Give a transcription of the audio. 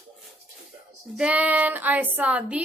Then I saw